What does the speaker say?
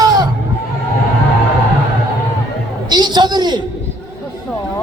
이 자들이.